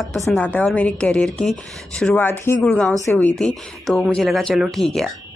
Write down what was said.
पसंद आता है और मेरे कैरियर की शुरुआत ही गुड़गांव से हुई थी, तो मुझे लगा चलो ठीक है।